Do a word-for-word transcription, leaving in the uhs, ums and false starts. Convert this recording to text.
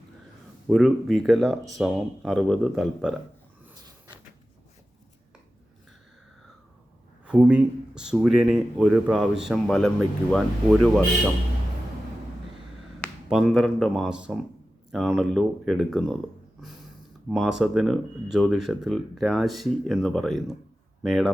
ഒരു വികല സമം അറുപത് തൽപര. ഭൂമി സൂര്യനെ ഒരു പ്രാവശ്യം വലം വയ്ക്കുവാൻ ഒരു വർഷം പന്ത്രണ്ട് മാസം ആണല്ലോ എടുക്കുന്നത്. മാസത്തിന് ജ്യോതിഷത്തിൽ രാശി എന്ന് പറയുന്നു. മേടം.